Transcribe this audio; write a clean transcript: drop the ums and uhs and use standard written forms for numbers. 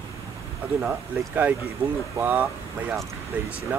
ꯑꯗꯨꯅ ꯂꯩꯀꯥꯏꯒꯤ ꯏꯕꯨꯡ ꯏꯄ꯭ꯋꯥ ꯃꯌꯥꯝ ꯂꯩꯔꯤꯁꯤꯅ꯫